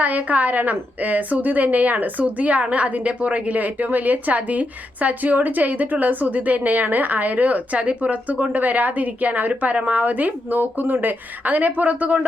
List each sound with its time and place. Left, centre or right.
0.0 s a woman's voice: right